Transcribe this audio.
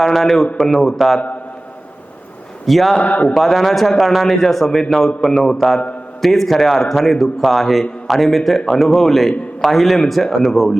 कारणाने उत्पन्न होतात, या उपादानाच्या कारणाने ज्या संवेदना उत्पन्न होतात, तेच खऱ्या अर्थाने दुःख आहे. आणि मी ते अनुभवले, पाहिले म्हणजे अनुभवले.